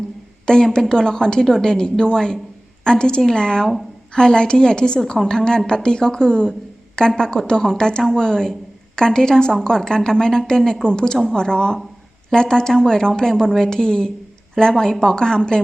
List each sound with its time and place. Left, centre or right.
0.4 s a woman's voice: centre
5.1 s a woman's voice: centre
5.5 s a woman's voice: centre